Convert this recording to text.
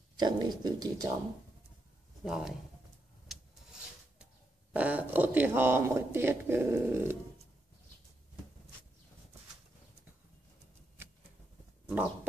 ចឹងនេះគឺជាចម្លើយ។ ឧទាហរណ៍មួយទៀតគឺ